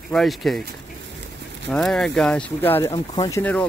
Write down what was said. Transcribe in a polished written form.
Rice cake. All right, guys, we got it. I'm crunching it all.